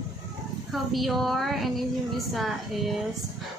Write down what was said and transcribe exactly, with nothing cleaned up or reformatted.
Caviar, and yung isa is